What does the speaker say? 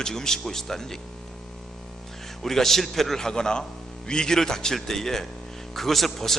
지금 싣고 있었다는 얘기입니다. 우리가 실패를 하거나 위기를 닥칠 때에 그것을 벗어.